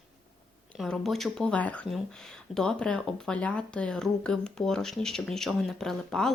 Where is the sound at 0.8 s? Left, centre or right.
Centre.